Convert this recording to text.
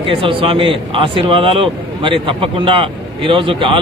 కేశవ స్వామి ఆశీర్వాదాలు మరి తప్పకుండా ఈరోజు.